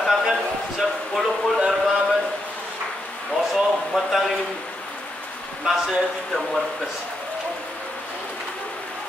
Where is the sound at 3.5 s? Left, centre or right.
Centre.